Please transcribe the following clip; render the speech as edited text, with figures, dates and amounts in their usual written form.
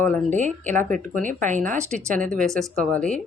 ఇలా పెట్టుకుని పైన స్టిచ్ అనేది వేసేసుకోవాలి.